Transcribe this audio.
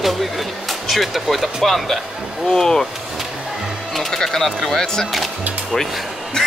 Выиграли. Что это такое? Это панда. О! Ну-ка, как она открывается? Ой.